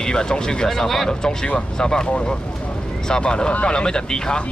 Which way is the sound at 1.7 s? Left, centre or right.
Centre.